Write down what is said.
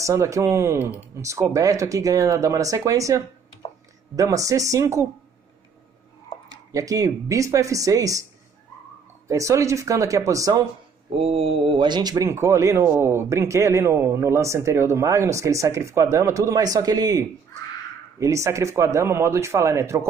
Aqui um descoberto aqui, ganhando a dama na sequência. Dama C5. E aqui bispo F6. Solidificando aqui a posição. A gente brincou ali brinquei ali no lance anterior do Magnus, que ele sacrificou a dama, tudo, mas só que ele sacrificou a dama, modo de falar, né? Trocou.